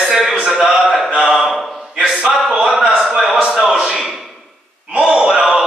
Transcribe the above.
Sebi u zadatak damo, jer svako od nas ko je ostao živ, mora.